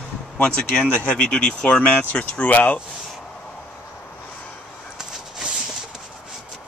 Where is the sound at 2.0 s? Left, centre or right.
Left.